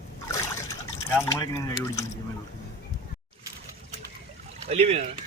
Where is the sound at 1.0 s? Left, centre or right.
Centre.